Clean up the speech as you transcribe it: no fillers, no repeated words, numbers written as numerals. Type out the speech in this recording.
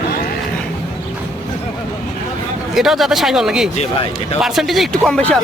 এটাও যাতে শাহিওয়াল নাকি? জি ভাই, এটা পার্সেন্টেজ একটু কম বেশি আছে।